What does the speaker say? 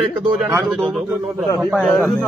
اک دو جنے بندے چل جاؤ، کوئی نو پرابلم۔ آپاں ایں کردے۔